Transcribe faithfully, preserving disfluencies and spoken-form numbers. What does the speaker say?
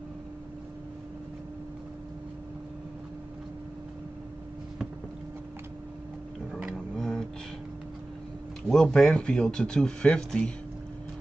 Around that. Will Banfield to two fifty.